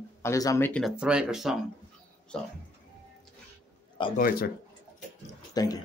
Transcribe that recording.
Unless I'm making a threat or something. So, go ahead, sir. Thank you.